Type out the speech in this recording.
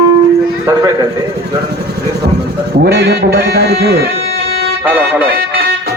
సరిపోయిందండి, చూడండి. ఊరేగింపు బండి కాడికి. Hello hello.